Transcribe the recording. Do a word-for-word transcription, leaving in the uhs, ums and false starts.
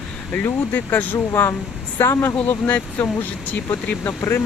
Люди, кажу вам, саме головне в цьому житті потрібно приймати.